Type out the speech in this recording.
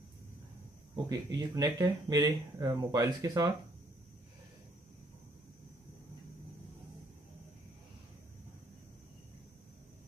Okay, ये connect है मेरे मोबाइल्स के साथ।